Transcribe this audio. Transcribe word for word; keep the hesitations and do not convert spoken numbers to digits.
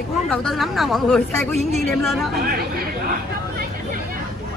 Cũng không đầu tư lắm đâu mọi người, xe của diễn viên đem lên đó.